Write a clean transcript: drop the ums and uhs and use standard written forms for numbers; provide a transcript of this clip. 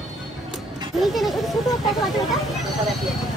নিচে নেই, ওই ছোট একটা আছে বাটি, ওটা।